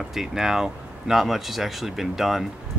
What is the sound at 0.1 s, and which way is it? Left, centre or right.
Speech, centre.